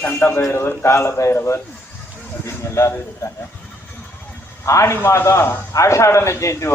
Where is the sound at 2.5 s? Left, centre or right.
Left.